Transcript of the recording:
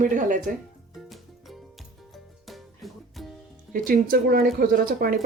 मीठ घालायचंय. हे चिंच गुळ आणि खजुराचं पाणी.